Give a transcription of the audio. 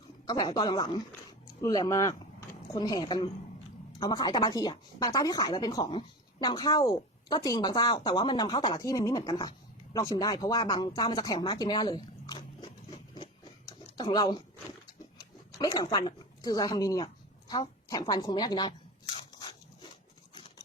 กระแสตอนหลังๆรุนแรงมาก คนแห่กัน เอามาขายแต่บางทีอ่ะบางเจ้าที่ขายมันเป็นของนำเข้าก็จริงบางเจ้า แต่ว่ามันนำเข้าแต่ละที่มันไม่เหมือนกันค่ะ ลองชิมได้เพราะว่าบางเจ้ามันจะแข็งมากกินไม่ได้เลย แต่ของเรา ไม่แข็งฟันอ่ะคือเราทำดีเนี่ยถ้าแข็งฟันคงไม่น่ากินได้